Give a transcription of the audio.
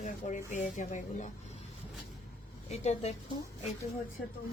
করে পেয়ে যাবে এগুলো। এটা দেখো, এটা হচ্ছে তোমার।